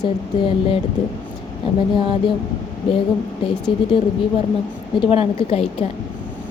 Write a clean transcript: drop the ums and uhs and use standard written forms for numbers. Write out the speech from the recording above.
എടുത്ത് എല്ലാം എടുത്ത്. ഞാൻ പറഞ്ഞു ആദ്യം വേഗം ടേസ്റ്റ് ചെയ്തിട്ട് റിവ്യൂ പറഞ്ഞോ, എന്നിട്ട് വേണം എനിക്ക് കഴിക്കാൻ.